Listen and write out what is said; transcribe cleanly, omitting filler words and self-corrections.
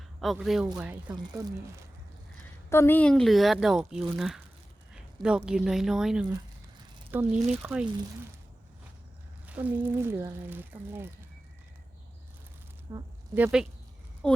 ออกเร็วกว่าไอ้สองต้นนี้ ต้นนี้ยังเหลือดอกอยู่นะ ดอกอยู่น้อยๆหนึ่ง ต้นนี้ไม่ค่อยมี ต้นนี้ไม่เหลืออะไรเลยต้นแรกอะ เดี๋ยวไป